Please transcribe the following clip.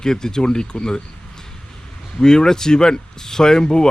എത്തിച്ചുകൊണ്ടിരിക്കുന്നത്. ഇവിടെ ശിവൻ സ്വയംഭൂവാണ്.